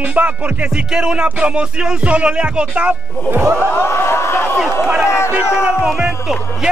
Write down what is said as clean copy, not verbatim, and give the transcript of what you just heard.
Bap, porque si quiero una promoción solo le hago tap. Fácil para la picha en el momento. Y